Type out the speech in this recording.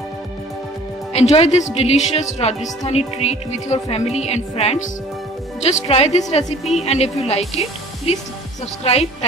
Enjoy this delicious Rajasthani treat with your family and friends. Just try this recipe and if you like it, please subscribe,